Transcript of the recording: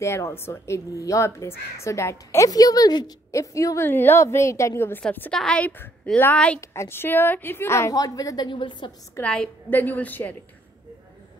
There also in your place, so that if you will love it, then you will subscribe, like and share. If you love hot weather, then you will subscribe, then you will share it.